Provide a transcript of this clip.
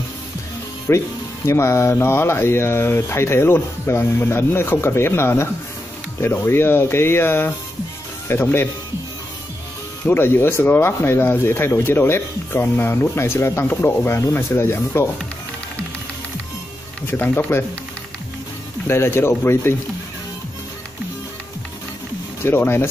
Brick, nhưng mà nó lại thay thế luôn là bằng mình ấn không cần phải Fn nữa để đổi cái hệ thống đèn. Nút ở giữa scroll lock này là dễ thay đổi chế độ LED, còn nút này sẽ là tăng tốc độ và nút này sẽ là giảm tốc độ. Mình sẽ tăng tốc lên. Đây là chế độ breathing. Chế độ này nó.